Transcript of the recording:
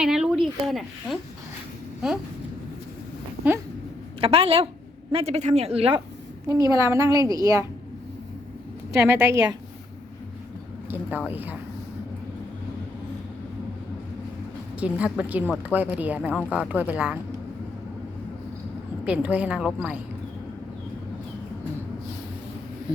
นะรู้ดีเกินอ่ะ กลับบ้านเร็วแม่จะไปทำอย่างอื่นแล้ว ไม่มีเวลามานั่งเล่นกับเอีย ใจไหมแต่เอีย กินต่ออีกค่ะ กินถ้ามันกินหมดถ้วยพอดีแม่อ้อมก็เอาถ้วยไปล้าง เปลี่ยนถ้วยให้นักรบใหม่